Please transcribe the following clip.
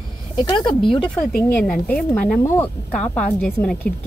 ఇక్కడ ఒక beautiful thing ఏంటంటే మనము కార్ పార్క్ చేసి మన కిటికీ.